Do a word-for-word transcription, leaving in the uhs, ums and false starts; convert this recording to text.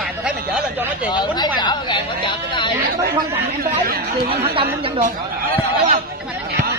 Tôi thấy mày dở lên cho nó chuyền quýnh không ăn. Cái bóng phân tầm em phải ấy, chuyền anh phản công cũng nhận được. Đúng không?